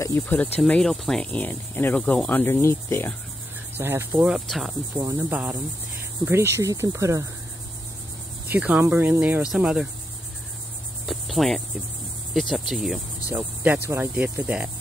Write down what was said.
You put a tomato plant in and it'll go underneath there. So I have 4 up top and 4 on the bottom. I'm pretty sure you can put a cucumber in there or some other plant. It's up to you. So that's what I did for that.